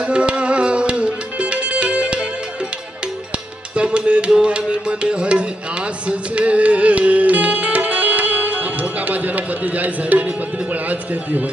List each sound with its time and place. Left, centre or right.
0.0 s music: right
3.8 s music: right
10.7 s a man's voice: right